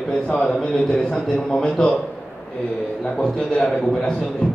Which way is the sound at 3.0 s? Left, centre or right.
Centre.